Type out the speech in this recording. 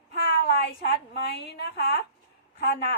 ผ้าลายชัดไหมนะคะ ขนาด